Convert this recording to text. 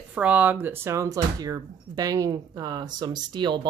Frog that sounds like you're banging some steel